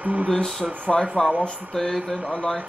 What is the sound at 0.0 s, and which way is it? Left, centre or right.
Speech, right.